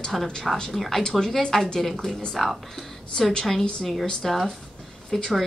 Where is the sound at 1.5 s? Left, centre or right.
Centre.